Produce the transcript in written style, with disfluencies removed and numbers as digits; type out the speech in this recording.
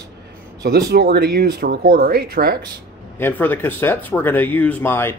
So this is what we're going to use to record our 8 tracks. And for the cassettes, we're going to use my